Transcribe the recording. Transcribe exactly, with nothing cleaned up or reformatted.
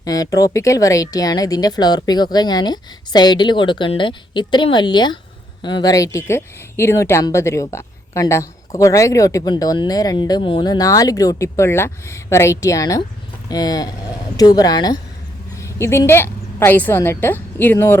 Tropical വെറൈറ്റിയാണ്. ഇതിന്റെ flower പിക്കൊക്കെ ഞാൻ സൈഡിൽ കൊടുക്കുന്നുണ്ട്. ഇത്രയും വലിയ വെറൈറ്റിക്ക് ഇരുന്നൂറ്റമ്പത് രൂപ. കണ്ട, കുറേ ഗ്രോട്ടിപ്പുണ്ട്. ഒന്ന്, രണ്ട്, മൂന്ന്, നാല് ഗ്രോട്ടിപ്പുള്ള വെറൈറ്റിയാണ്, ട്യൂബറാണ്. ഇതിന്റെ പ്രൈസ് വന്നിട്ട് ഇരുന്നൂറ്.